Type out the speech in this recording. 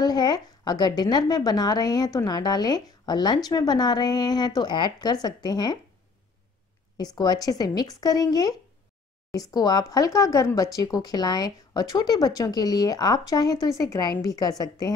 है, अगर डिनर में बना रहे हैं तो ना डालें और लंच में बना रहे हैं तो ऐड कर सकते हैं। इसको अच्छे से मिक्स करेंगे। इसको आप हल्का गर्म बच्चे को खिलाएं और छोटे बच्चों के लिए आप चाहें तो इसे ग्राइंड भी कर सकते हैं।